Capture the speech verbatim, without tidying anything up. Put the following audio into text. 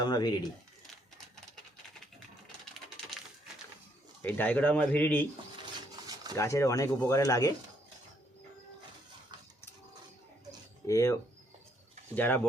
Viride. এই Trichoderma viride গাছের অনেক উপকারে লাগে। এ যারা।